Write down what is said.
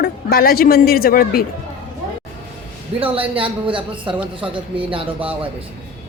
बालाजी मंदिर जवळ, बीड. बीड ऑनलाईन ज्ञानभूमीमध्ये आपलं सर्वांचं स्वागत. मी ज्ञानोबा वायबशी.